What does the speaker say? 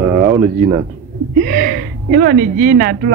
Au ni jina tu? Hilo ni jina tu.